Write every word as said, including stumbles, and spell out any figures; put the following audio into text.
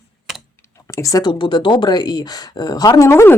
І все тут буде добре, і е, гарні новини.